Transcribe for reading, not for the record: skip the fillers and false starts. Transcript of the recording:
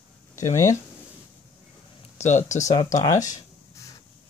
جميل، زائد 19.